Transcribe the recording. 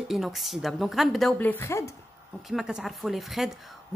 Inoxydable. Donc غنبداو ب les Fred. Donc كما كتعرفوا les Fred.